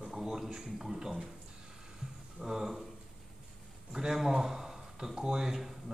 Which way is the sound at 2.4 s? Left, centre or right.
Centre.